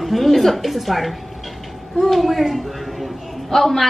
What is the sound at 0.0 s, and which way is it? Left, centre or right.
A woman's voice, centre.